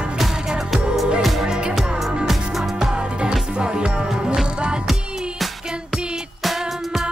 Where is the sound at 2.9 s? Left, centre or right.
Right.